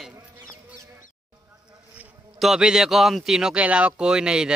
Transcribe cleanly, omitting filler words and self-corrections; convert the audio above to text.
तो अभी देखो हम तीनों के अलावा कोई नहीं इधर।